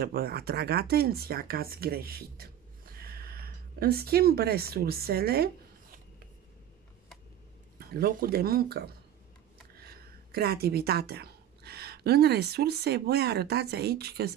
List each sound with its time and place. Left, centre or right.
0.0 s speech: right
7.8 s a woman's voice: right